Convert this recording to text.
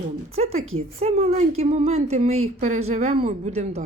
Це такі, це маленькі моменти, ми їх переживемо і будемо далі.